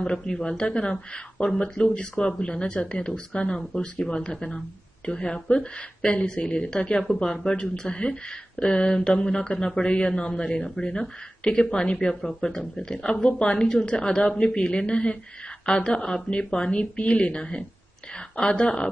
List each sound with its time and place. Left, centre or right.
0.0 s speech: centre
2.0 s speech: left
5.6 s a woman's voice: left